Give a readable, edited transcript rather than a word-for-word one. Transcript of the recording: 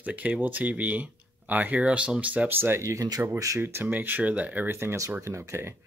The CableTV. Here are some steps that you can troubleshoot to make sure that everything is working okay.